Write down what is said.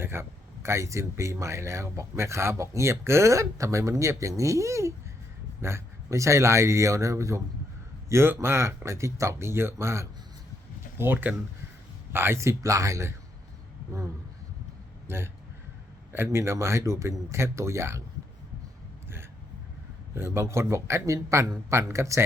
นะครับใกล้สิ้นปีใหม่แล้วบอกแม่ค้าบอกเงียบเกินทำไมมันเงียบอย่างนี้ นะไม่ใช่รายเดียวนะผู้ชม เยอะมากใน TikTok นี้เยอะมาก โพสต์กัน หลายสิบรายเลย นะ แอดมินเอามาให้ดูเป็นแค่ตัวอย่าง นะ บางคนบอกแอดมินปั่นปั่นกระแส